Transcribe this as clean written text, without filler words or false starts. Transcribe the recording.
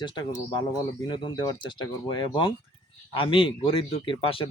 চেষ্টা করব, ভালো ভালো বিনোদন দেওয়ার চেষ্টা করব এবং আমি গরিব দুঃখীর পাশে।